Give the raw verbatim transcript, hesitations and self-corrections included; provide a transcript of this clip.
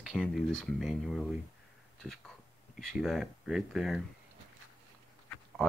Can do this manually. Just you see that right there.